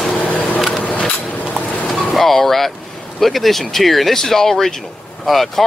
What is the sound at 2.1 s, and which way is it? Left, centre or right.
Speech, centre.